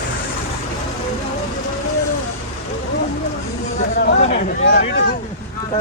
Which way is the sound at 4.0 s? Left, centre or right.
Left.